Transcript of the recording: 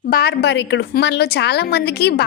బార్బరికుడు. మనలో చాలా మందికి